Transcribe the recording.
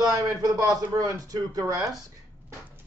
Diamond for the Boston Bruins, Tuukka Rask.